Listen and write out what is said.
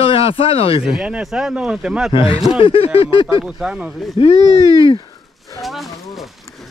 Lo deja sano, dice. Si viene sano, te mata. Y no. Te mata gusano, sí. Sí.